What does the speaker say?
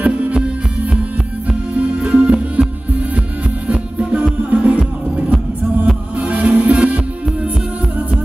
หน้าพี่เก่าไม่ทันสมัย เหมือนเสื้อ